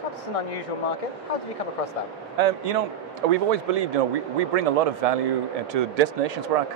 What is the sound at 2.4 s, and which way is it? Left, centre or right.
A man's voice, right.